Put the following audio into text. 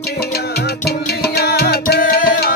دیاں کلیاں تے۔